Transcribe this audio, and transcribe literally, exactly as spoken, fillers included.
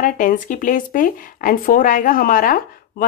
Tense की place पे and four आएगा हमारा।